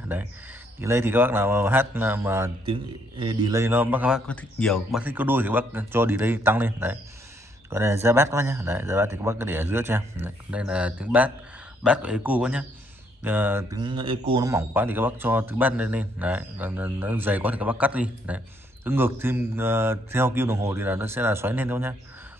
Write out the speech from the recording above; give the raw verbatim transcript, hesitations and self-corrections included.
Đấy, delay thì các bác nào hát mà tiếng delay nó bác các bác có thích nhiều, bác thích có đuôi thì các bác cho delay tăng lên. Đấy, còn đây là ra bass các bác nhé. Đấy, ra bass thì các bác cứ để ở giữa cho em. Đấy, đây là tiếng bass, bass của echo các bác nhé. À, tiếng echo nó mỏng quá thì các bác cho tiếng bass lên lên. Đấy, còn nó dày quá thì các bác cắt đi. Đấy, cứ ngược thêm uh, theo kim đồng hồ thì là nó sẽ là xoáy lên thôi nhé.